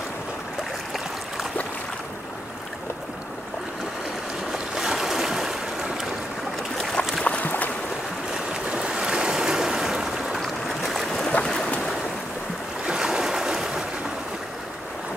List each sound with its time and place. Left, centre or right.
4.5 s boat: centre
6.8 s boat: centre
7.2 s a sound: left
8.6 s waves: centre
10.4 s boat: centre
12.8 s a sound: centre